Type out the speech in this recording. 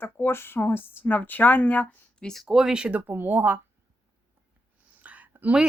Також ось навчання, військові ще допомога. Ми